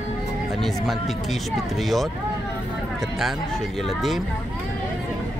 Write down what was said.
אני הזמנתי קיש פטריות קטן של ילדים.